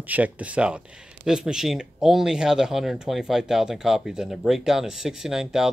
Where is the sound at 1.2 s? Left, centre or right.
Centre.